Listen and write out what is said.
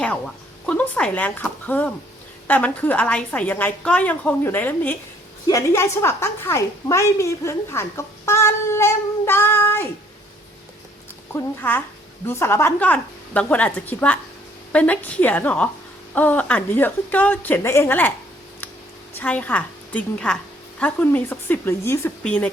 วอ่ะ คุณต้องใส่แรงขับเพิ่ม แต่มันคืออะไรใส่ยังไงก็ยังคงอยู่ในเล่มนี้ เขียนนิยายฉบับตั้งไข่ ไม่มีพื้นฐานก็ปั้นเล่มได้ คุณคะ ดูสารบัญก่อน บางคนอาจจะคิดว่า เป็นนักเขียนเหรอ เออ อ่านเยอะๆก็เขียนได้เองนั่นแหละ ใช่ค่ะ จริงค่ะ ถ้าคุณมีสัก10หรือ20ปีใน